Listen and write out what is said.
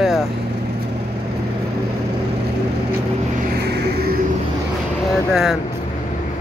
هذا انت.